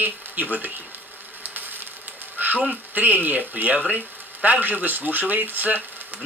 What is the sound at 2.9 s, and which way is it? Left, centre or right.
Speech, right.